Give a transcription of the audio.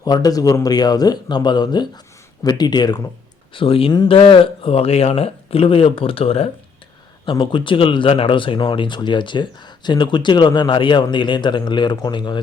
வருடத்துக்கு ஒரு முறையாவது நம்ம அதை வந்து வெட்டிகிட்டே இருக்கணும். ஸோ இந்த வகையான கிழுவையை பொறுத்தவரை நம்ம குச்சிகள் தான் நடவு செய்யணும் அப்படின்னு சொல்லியாச்சு. ஸோ இந்த குச்சிகள் வந்து நிறையா வந்து இணையதளங்கள்லேயே இருக்கும். நீங்கள் வந்து